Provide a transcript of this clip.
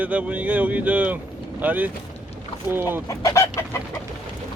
되다 보니까 여기 저 알이 뭐.